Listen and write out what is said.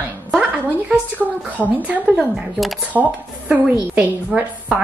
But I want you guys to go and comment down below now your top 3 favorite